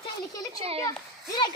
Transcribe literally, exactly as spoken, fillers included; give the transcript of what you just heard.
Tehlikeli çünkü direkt.